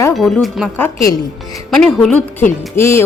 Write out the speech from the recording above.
হলুদ মাখা খেলি, মানে হলুদ খেলি।